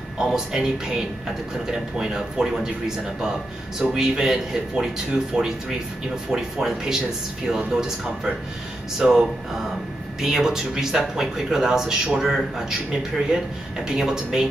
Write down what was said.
Almost any pain at the clinical endpoint of 41 degrees and above. So we even hit 42, 43, even 44, and patients feel no discomfort. So being able to reach that point quicker allows a shorter treatment period, and being able to maintain